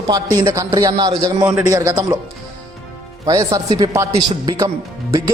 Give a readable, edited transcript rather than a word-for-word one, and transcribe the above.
Party in the country అన్నారు జగన్మోహన్ రెడ్డి గారు గతంలో. YSRCP party should become biggest.